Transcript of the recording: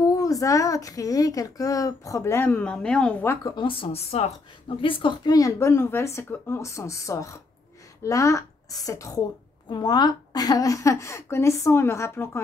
Nous a créé quelques problèmes, mais on voit qu'on s'en sort. Donc les scorpions, il y a une bonne nouvelle, c'est qu'on s'en sort. Là, c'est trop. Pour moi, connaissant et me rappelant quand